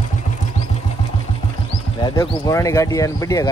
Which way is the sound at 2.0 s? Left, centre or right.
Centre.